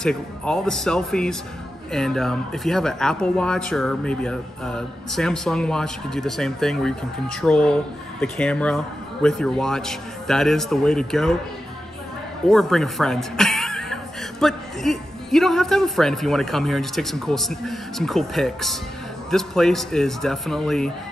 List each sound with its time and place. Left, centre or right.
0.0 s speech: centre
12.4 s speech: centre